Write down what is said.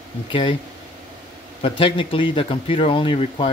Okay, but technically the computer only